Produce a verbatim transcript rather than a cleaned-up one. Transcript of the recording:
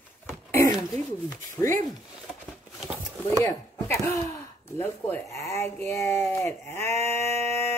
People be tripping. But yeah, okay. Look what I got. Ah.